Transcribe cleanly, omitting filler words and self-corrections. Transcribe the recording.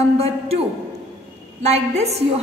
Number 2. Like this you